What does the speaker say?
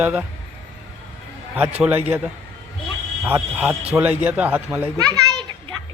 હતા, હાથ છોલાઈ ગયા હતા, હાથ છોલાઈ ગયા હતા, હાથમાં લાગ્યું હતું.